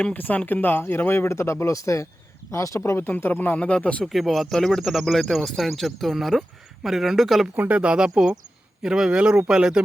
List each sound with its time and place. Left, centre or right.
0.0 s speech: left
3.2 s speech: left
3.7 s speech: centre
4.0 s speech: centre
7.5 s speech: right